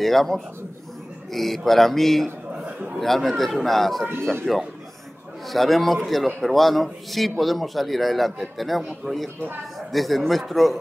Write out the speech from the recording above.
Llegamos y para mí realmente es una satisfacción. Sabemos que los peruanos sí podemos salir adelante. Tenemos proyectos desde nuestro